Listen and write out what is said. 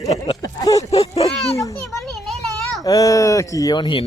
แม่หนูขี่บนหินได้แล้ว เออ ขี่บนหิน